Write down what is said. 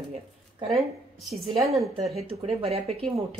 कारण शिजल्यानंतर हे तुकडे बऱ्यापैकी मोठे.